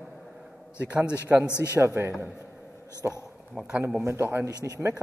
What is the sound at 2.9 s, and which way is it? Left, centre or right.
Speech, left.